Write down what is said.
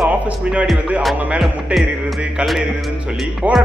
Office முன்னாடி வந்து அவங்க மேல முட்டை எறிகிறது, கல் எறிகிறதுன்னு சொல்லி போற.